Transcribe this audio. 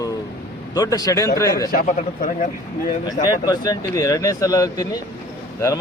ದೊಡ್ಡ ಷಡ್ಯಂತ್ರ ಇದೆ. 100% ಇದು ಎರಡನೇ ಸಲ ಹೇಳ್ತೀನಿ. ಧರ್ಮ.